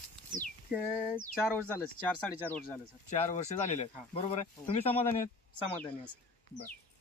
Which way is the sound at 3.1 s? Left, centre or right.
Centre.